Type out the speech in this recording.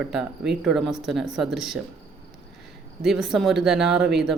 വീട്ടുടമസ്ഥന് സദൃശം. ദിവസം ഒരു ദനാറ് വീതം.